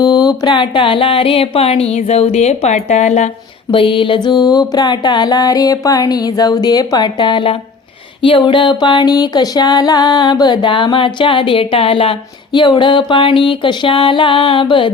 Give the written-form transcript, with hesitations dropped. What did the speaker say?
प्राटाला रे पाणी जाऊ दे पाटाला, बैल जू प्राटाला रे पाणी जाऊ दे पाटाला. एवढं पाणी कशाला बदामाच्या देठाला, एवढं पाणी कशाला.